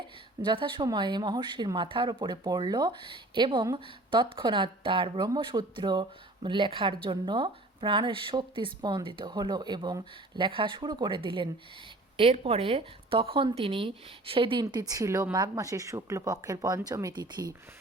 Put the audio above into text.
যথাসময়ে মহর্ষির মাথার উপরে পড়ল এবং তৎক্ষণাৎ তার ব্রহ্মসূত্র লেখার জন্য প্রাণের শক্তি স্পন্দিত হলো এবং লেখা শুরু করে দিলেন। এরপরে তখন তিনি, সেই দিনটি ছিল মাঘ মাসের শুক্লপক্ষের পঞ্চমী তিথি।